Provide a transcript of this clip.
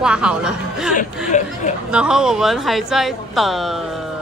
挂好了，然后我们还在等。